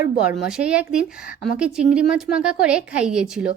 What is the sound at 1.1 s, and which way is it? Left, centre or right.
Speech, left.